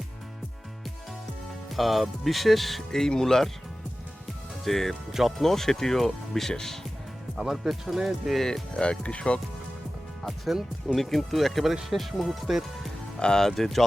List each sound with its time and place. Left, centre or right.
1.7 s speech: centre
4.6 s speech: centre
7.5 s speech: centre
8.7 s speech: left
10.2 s speech: centre
13.1 s speech: centre
13.5 s speech: centre